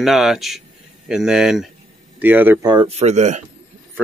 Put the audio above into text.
Notch, and then the other part for the